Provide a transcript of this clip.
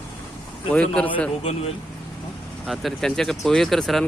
पोयेकर sir. बोगनवेल. हा, तर त्यांच्या पोयेकर सरांकडे.